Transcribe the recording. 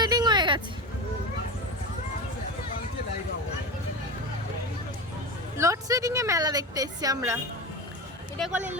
Shading হয়ে গেছে। Load shedding এ মেলা দেখতে এসেছি আমরা। এটা বলে।